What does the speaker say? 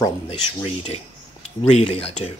From this reading. Really, I do.